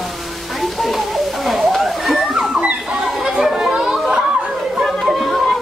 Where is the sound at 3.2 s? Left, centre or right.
Right.